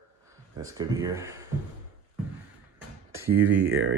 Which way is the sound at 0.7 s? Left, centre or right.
Centre.